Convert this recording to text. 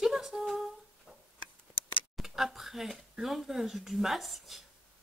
Pinceau. Après l'enlevage du masque,